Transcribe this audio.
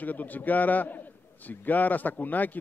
Για τον Τσιγκάρα. Τσιγκάρα στα κουνάκι.